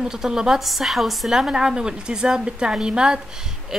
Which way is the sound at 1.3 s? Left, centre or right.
Centre.